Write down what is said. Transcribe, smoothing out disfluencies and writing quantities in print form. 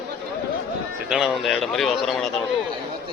ಸಿದ್ದಣ್ಣ ಒಂದು ಎರಡು ಮರಿ ವ್ಯಾಪಾರ ಮಾಡತ್ತ ನೋಡ್ರಿ.